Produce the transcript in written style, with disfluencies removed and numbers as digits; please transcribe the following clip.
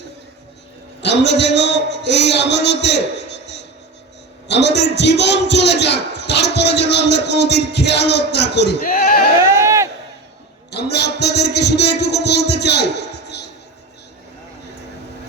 আমরা যেন এই আমানতের, আমাদের জীবন চলে যাক, তারপরে যেন আমরা কোনোদিন খেয়ানত না করি। আমরা আপনাদেরকে শুধু এটুকু বলতে চাই।